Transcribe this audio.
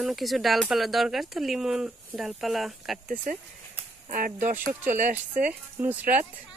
কিছু ডালপালা দরকার, তো লিমন ডালপালা কাটতেছে। আর দর্শক চলে আসছে, নুসরাত।